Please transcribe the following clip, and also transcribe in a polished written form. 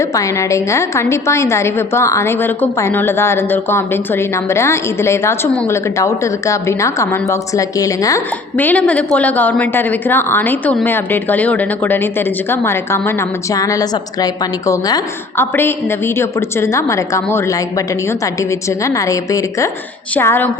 பயனடைங்க. கண்டிப்பாக இந்த அறிவிப்பு அனைவருக்கும் பயனுள்ளதாக இருந்திருக்கும் அப்படின்னு சொல்லி நம்புகிறேன். இதில் ஏதாச்சும் உங்களுக்கு டவுட் இருக்குது அப்படின்னா கமெண்ட் பாக்ஸில் கேளுங்க. மேலும் இது போல் கவர்மெண்ட் அறிவிக்கிற அனைத்து உண்மை அப்டேட்களையும் உடனுக்குடனே தெரிஞ்சுக்க மறக்காமல் நம்ம சேனலை சப்ஸ்கிரைப் பண்ணிக்கோங்க. அப்படியே இந்த வீடியோ பிடிச்சிருந்தா மறக்காமல் ஒரு லைக் பட்டனையும் தட்டி வச்சுங்க. நிறைய பேருக்கு ஷேரும்.